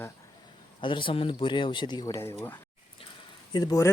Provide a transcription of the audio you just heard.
ಅದ್ರ ಸಂಬಂಧ ಬೋರೆ ಔಷಧಿ ಹೊಡ್ಯಾದೆವು. ಇದು ಬೋರೆ.